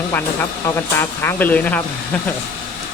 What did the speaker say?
ทั้งวันนะครับ เอากันตาค้างไปเลยนะครับ